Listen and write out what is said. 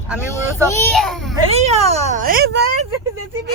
আমি বোলো চব। এইয়া, এই JCB।